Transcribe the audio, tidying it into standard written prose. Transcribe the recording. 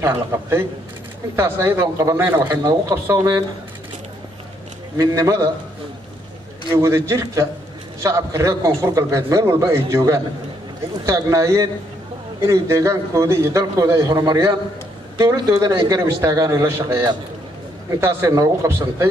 La qabtay intaas ayadoon qabannayna waxay noogu qabsoomeen midnimada iyo wadajirka shacabka reer Koonfur Galbeed meel walba ay joogaan, ay u taagnaayeen inay deegaankooda iyo dalkooda ay horumariyaan, dowladdoodana ay garab istaagaan, ay la shaqeeyaan. Intaasay noogu qabsantay.